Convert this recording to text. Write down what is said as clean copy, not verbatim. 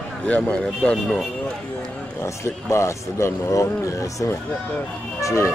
Yeah, man, you don't know. A Slick Boss, you don't know out there, you see me? True.